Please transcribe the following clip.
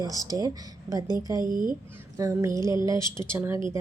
ಅಷ್ಟೇ. ಬದನೆಕಾಯಿ ಮೇಲೆಲ್ಲ ಎಷ್ಟು ಚೆನ್ನಾಗಿದೆ.